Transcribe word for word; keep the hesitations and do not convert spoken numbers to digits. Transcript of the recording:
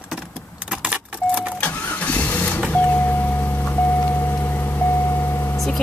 So you can